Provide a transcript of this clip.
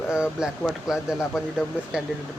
Backward class, ज्याला आपण EWS candidate.